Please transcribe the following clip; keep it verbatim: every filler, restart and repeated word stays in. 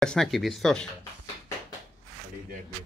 Lesz neki biztos? A Leaderből.